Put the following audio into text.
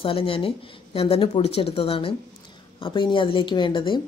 മസാല ഞാൻ തന്നെ പൊടിച്ചെടുത്തതാണ്. അപ്പോൾ ഇനി അതിലേക്ക് വേണ്ടത്